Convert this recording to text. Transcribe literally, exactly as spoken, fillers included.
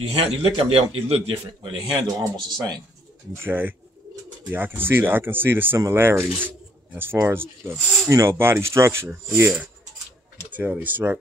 You hand, you look at them, they, don't, they look different, but they handle almost the same. Okay. Yeah, I can see the, I can see the similarities as far as the, you know, body structure. Yeah. I can tell they struck.